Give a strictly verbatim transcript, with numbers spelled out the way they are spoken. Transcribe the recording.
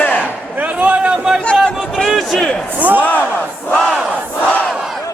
Героям Майдану тричі! Слава! Слава! Слава!